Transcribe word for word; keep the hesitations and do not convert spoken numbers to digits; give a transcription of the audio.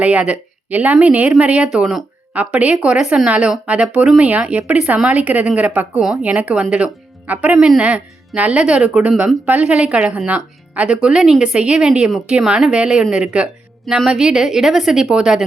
அலையாது. எல்லாமே நேர்மறையா தோணும். அப்படியே குறை சொன்னாலும் அதை பொறுமையா எப்படி சமாளிக்கிறதுங்கிற பக்குவம் எனக்கு வந்துடும். அப்புறம் என்ன, நல்லதொரு குடும்பம் பல்கலைக்கழகம்தான். அதுக்குள்ள நீங்க செய்ய வேண்டிய முக்கியமான வேலை ஒன்று இருக்கு. நம்ம வீடு இடவசதி போதாது.